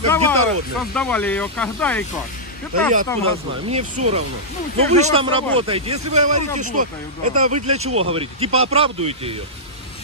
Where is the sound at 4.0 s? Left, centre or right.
Right.